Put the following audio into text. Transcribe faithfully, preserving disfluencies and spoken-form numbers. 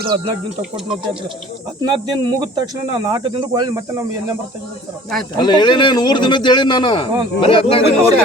ಹದಿನಾಲ್ಕು ದಿನ ತಗೊಡ್ತೀನಿ ಅಂತ ಹೇಳ್ತಾರೆ. ಹದಿನಾಲ್ಕು ದಿನ ಮುಗಿದ ತಕ್ಷಣ ನಾವು ನಾಲ್ಕು ದಿನಕ್ಕೆ ಒಳ್ಳೆ ಮತ್ತೆ ನಮ್ಗೆ ಎನ್ ನಂಬರ್ ತೆಗಿಬೇಕು ಸರ್. ಅಲ್ಲ, ಹೇಳಿನಿ, ನೂರು ದಿನದ ಹೇಳಿ ನಾನು. ಬರೀ ಹದಿನಾಲ್ಕು ದಿನ, ನೂರು.